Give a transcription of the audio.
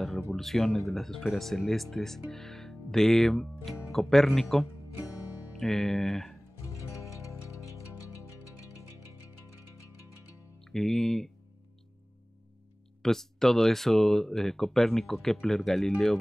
Revoluciones de las esferas celestes de Copérnico. Y pues todo eso, Copérnico, Kepler, Galileo,